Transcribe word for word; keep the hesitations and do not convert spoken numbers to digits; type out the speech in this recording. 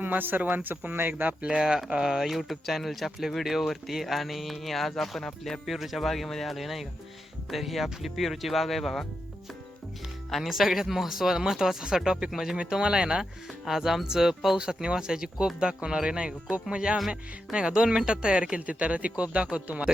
तुम्हा सर्वांचं पुन्हा एकदा आपल्या यूट्यूब चॅनलच्या आपल्या व्हिडिओवरती. आणि आज आपण आपल्या पेरूच्या बागेमध्ये आलो आहे, नाही का? तर ही आपली पेरूची बाग आहे बघा. आणि सगळ्यात महत्वा महत्त्वाचा असा टॉपिक म्हणजे मी तुम्हाला आहे ना आज आमचं पावसात वाचायची कोप दाखवणार आहे, नाही का? कोप म्हणजे आम्ही नाही का दोन मिनिटात तयार केली, तर ती कोप दाखवतो तुम्हाला.